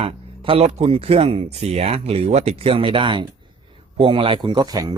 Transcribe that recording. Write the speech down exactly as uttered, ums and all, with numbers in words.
ถ้ารถคุณเครื่องเสียหรือว่าติดเครื่องไม่ได้ พวงมาลัยคุณก็แข็ง